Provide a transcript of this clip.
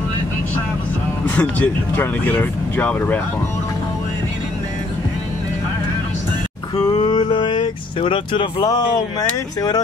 Just trying to get a job at a rat farm. Cool X. Say what up to the vlog, man. Say what up.